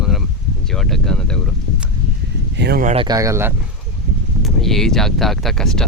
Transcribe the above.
ಅಂದ್ರೆ ಜೀವ ಡಗ್ಗ ಅನ್ನತ್ತೆ ಗುರು. ಏನೂ ಮಾಡೋಕ್ಕಾಗಲ್ಲ, ಏಜ್ ಆಗ್ತಾ ಆಗ್ತಾ ಕಷ್ಟ.